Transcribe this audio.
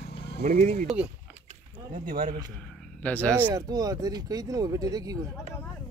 बन गई नहीं वीडियो। ले यार तू तेरी कई दिन हो बेटे देखी को।